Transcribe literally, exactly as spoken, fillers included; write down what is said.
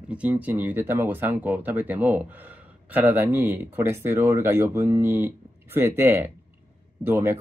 いちにちにゆで卵さんこ食べても、体にコレステロールが余分に増えて、動脈